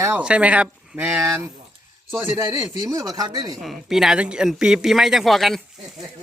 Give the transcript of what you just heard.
ใช่ไหมครับ แมนส่วนสิได้นี่ฝีมือบักคักได้นี่ ปีหน้าจังปีใหม่จังพอกัน